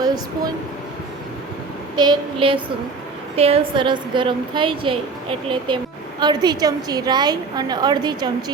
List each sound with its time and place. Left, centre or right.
0.0 s speech: centre
2.0 s a woman's voice: centre